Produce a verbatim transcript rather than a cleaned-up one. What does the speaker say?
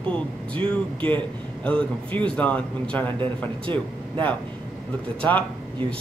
People do get a little confused on when trying to identify the two. Now, look at the top, you